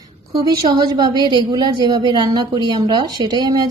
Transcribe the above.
খুবই সহজভাবে রেগুলার যেভাবে রান্না করি আমরা, সেটাই আমি আজ।